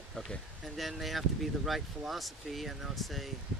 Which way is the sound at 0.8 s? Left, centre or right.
Centre.